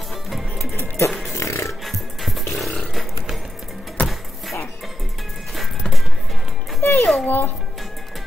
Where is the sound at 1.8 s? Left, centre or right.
Centre.